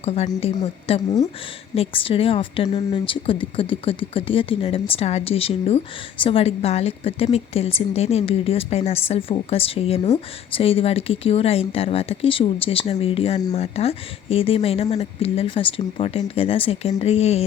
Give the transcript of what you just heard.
ఒక one day మొత్తము. Next day afternoon నుంచి కొద్ది కొద్ది కొద్ది కొద్దిగా తినడం స్టార్ట్ చేసిండు. సో వాడికి బాగాలేకపోతే మీకు తెలిసిందే, నేను వీడియోస్ పైన అస్సలు ఫోకస్ చేయను. సో ఇది వాడికి క్యూర్ అయిన తర్వాతకి షూట్ చేసిన వీడియో అనమాట. ఏదేమైనా మనకు పిల్లలు ఫస్ట్ ఇంపార్టెంట్ కదా, సెకండరీ.